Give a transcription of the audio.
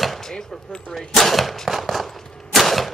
Aim for perforation.